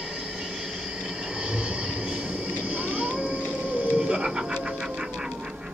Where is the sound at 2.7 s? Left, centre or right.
Right.